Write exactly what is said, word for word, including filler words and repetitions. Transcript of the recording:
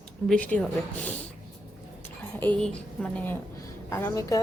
বৃষ্টি হবে। এই মানে আগামীকাল।